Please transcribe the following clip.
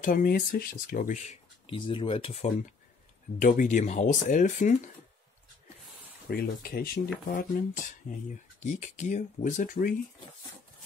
Mäßig. Das ist, glaube ich, die Silhouette von Dobby dem Hauselfen. Relocation Department. Ja, hier Geek Gear, Wizardry.